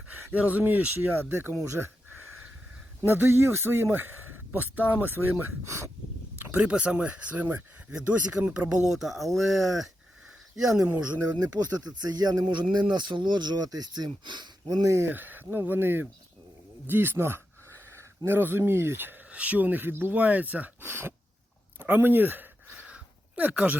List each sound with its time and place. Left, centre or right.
0.3 s speech: right
3.1 s speech: right
4.9 s speech: right
5.4 s speech: right
6.6 s speech: centre
8.9 s speech: centre
10.8 s speech: centre
11.5 s speech: right
14.8 s speech: right
15.1 s speech: right
16.8 s a sound: right
18.3 s speech: right
21.8 s a sound: right